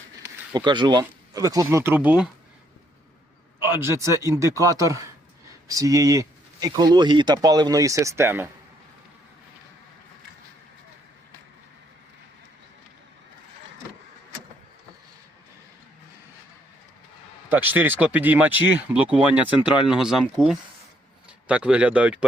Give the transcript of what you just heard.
Покажу вам вихлопну трубу. Адже це індикатор всієї екології та паливної системи. Так, 4 склопідіймачі, блокування центрального замку. Так виглядають.